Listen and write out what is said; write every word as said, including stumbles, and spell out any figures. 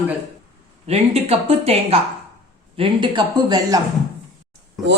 ரெண்டு கப்பு தேங்காய், ரெண்டு கப்பு வெல்லம்.